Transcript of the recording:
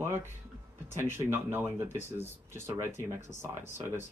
Work, potentially not knowing that this is just a red team exercise. So there's